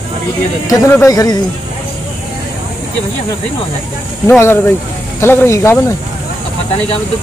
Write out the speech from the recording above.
कितने रुपए खरीदी? ये भैया हमें खरीद 9,000। 9,000 रुपये। तलक रही गावन है? अब पता नहीं क्या।